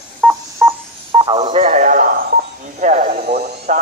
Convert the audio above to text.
頭車係阿林，二車係黎耀滿，三。